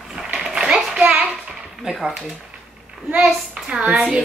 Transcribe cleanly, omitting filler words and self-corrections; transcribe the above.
What's that? My coffee. Mr.